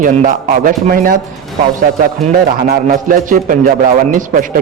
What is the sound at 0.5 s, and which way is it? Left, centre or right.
Speech, right.